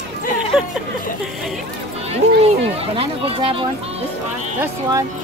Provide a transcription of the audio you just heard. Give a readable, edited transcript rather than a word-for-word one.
Ooh, banana, go grab one. This one. This one.